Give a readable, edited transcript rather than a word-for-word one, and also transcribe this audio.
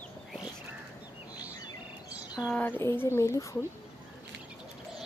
আর এই যে মেলি ফুল।